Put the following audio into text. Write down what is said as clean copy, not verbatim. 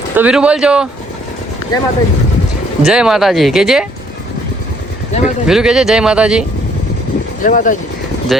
તો વીરુ બોલજો. જય માતાજી. જય માતાજી કેજે. જય માતાજી. વીરુ કેજે જય માતાજી. જય માતાજી. જય.